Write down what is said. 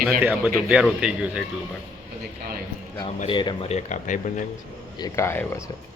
નથી, આ બધું બેરું થઈ ગયું છે એટલું પણ. અમારી હારે અમારી એક આ ભાઈ બનાવ્યું છે, એક આ આવ્યો છે.